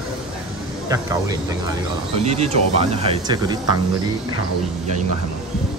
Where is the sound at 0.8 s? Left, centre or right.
Centre.